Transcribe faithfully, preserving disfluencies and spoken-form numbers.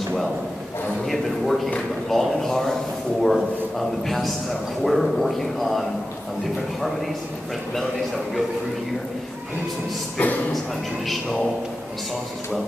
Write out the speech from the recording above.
Well. Um, we have been working long and hard for um, the past uh, quarter, working on um, different harmonies, different melodies that we go through here, putting some spins on traditional uh, songs as well.